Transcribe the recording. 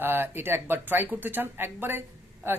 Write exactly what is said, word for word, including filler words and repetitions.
এটা একবার ট্রাই করতে চান, একবারে।